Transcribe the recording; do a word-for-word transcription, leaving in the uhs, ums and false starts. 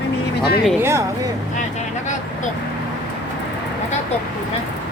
ไม่มีไม่ใช่ อ๋อไม่มี อย่างเงี้ยเหรอพี่ ใช่ใช่แล้วก็ตก แล้วก็ตกถูกไหม